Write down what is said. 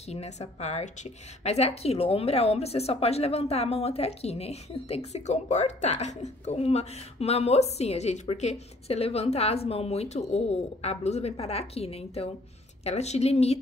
Nessa parte. Mas é aquilo, ombro a ombro, você só pode levantar a mão até aqui, né? Tem que se comportar como uma mocinha, gente, porque se levantar as mãos muito, a blusa vem parar aqui, né? Então, ela te limita.